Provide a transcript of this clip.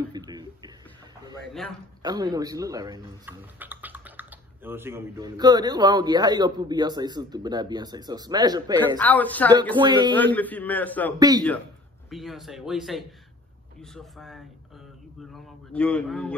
But right now, I don't even know what she look like right now. So. That's what she gonna be doing. Cause this is what I don't get. How you gonna put Beyonce's sister but not Beyonce? So smash or pass. I was trying to get the ugly female. So B. Yeah. Beyonce, what you say? You so fine. You belong with you.